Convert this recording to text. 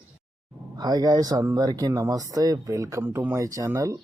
Hi guys, అందరికీ నమస్తే. Welcome to my channel.